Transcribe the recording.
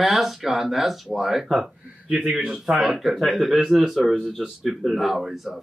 Mask on, that's why. Huh. Do you think he was just trying to protect the business, or is it just stupidity? No, he's a